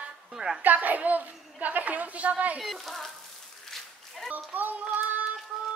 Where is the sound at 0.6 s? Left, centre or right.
Right.